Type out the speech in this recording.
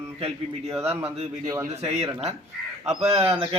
Helping video தான் வந்து video வந்து செய்கிறேன் நான். அப்போ அந்த.